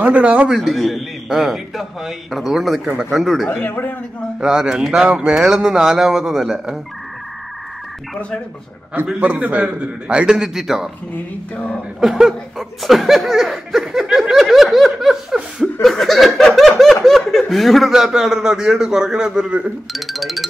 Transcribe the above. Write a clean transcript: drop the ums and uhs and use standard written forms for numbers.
ആ ബിൽഡിങ്. എടാ അതുകൊണ്ട് നിക്കണ്ട, കണ്ടൂടെ? എടാ രണ്ടാം മേളെന്ന് നാലാമത്തെ നില. ഇപ്പുറത്തെ ഐഡന്റിറ്റി ടവർ. നീ ഇവിടെ ഡാറ്റ ആടണ്ട, നീ ആയിട്ട് കുറക്കണ.